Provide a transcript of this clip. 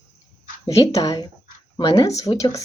Вітаю! Мене звуть Оксана.